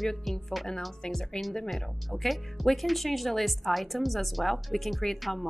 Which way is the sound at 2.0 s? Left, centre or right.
Centre.